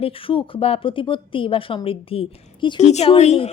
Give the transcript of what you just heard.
সুখ বা প্রতিপত্তি বা সমৃদ্ধি, কিছুই চাওয়ার নেই।